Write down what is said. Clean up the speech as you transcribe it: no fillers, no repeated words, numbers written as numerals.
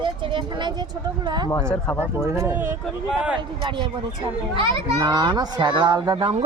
চিড়িয়াখানায় যে ছোটগুলো মাছের খাবার পড়ে এখানে। এ করি তারপরে এটি গাড়ি বোধ ছাড়বে। না না, স্যাগড়া আলাদা দাম।